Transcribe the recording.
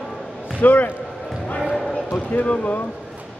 سورن. Okay بابا.